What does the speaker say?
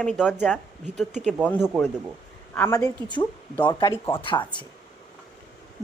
আমি দরজা ভিতর থেকে বন্ধ করে দেব। আমাদের কিছু দরকারি কথা আছে।